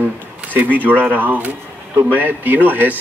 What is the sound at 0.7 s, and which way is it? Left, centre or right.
Speech, left.